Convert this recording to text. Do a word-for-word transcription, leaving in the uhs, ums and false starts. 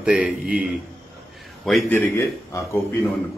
ಮತ್ತೆ ಈ ವೈದ್ಯರಿಗೆ ಆ ಕೌಪೀನವನ್ನು.